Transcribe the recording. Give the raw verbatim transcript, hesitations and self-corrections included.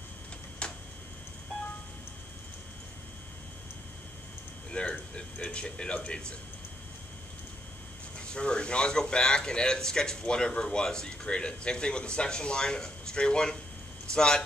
And there, it, it, it updates it. So remember, you can always go back and edit the sketch of whatever it was that you created. Same thing with the section line, a straight one. It's not.